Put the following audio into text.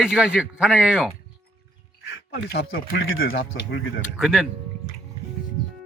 4시간씩 산행해요. 빨리 잡숴. 불기 전에 잡숴. 불기 전에. 근데.